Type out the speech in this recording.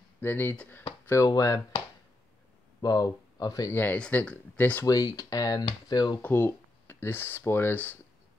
They need Phil. Well, I think, yeah, it's this week. Phil caught, this is spoilers.